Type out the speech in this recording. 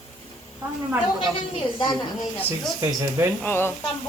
Daw kay nang Nilda na ngay na. 6 kay 7. Oo. Tambo.